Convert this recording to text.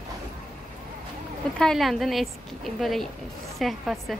Bu Tayland'ın eski böyle sehpası.